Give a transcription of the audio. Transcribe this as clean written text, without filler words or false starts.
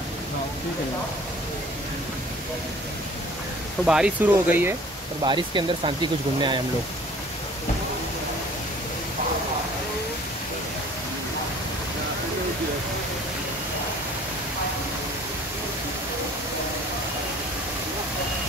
हाँ ठीक है। तो बारिश शुरू हो गई है और बारिश के अंदर शांति कुंज घूमने आए हम लोग।